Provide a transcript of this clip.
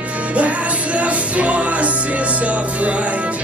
As the forces of right.